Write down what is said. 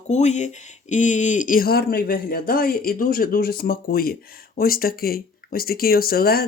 І гарно й виглядає, і дуже-дуже смакує. Ось такий оселедець.